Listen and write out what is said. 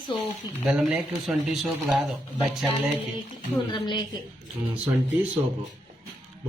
సోపు. బెల్లం లేక సొంటి సోపు కాదు, బచ్చల లేకి. కూండ్రం లేకి. సొంటి సోపు.